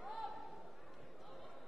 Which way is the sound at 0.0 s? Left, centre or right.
Centre.